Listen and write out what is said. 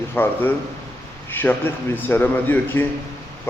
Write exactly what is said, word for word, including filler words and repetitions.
Yıkardı. Şakik bin Seleme diyor ki.